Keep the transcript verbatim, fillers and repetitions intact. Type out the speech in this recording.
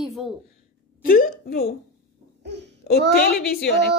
V. T V. O televisione.